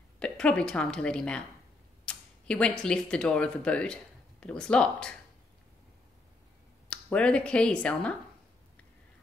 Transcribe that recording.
But probably time to let him out. He went to lift the door of the boot, but it was locked. Where are the keys, Alma?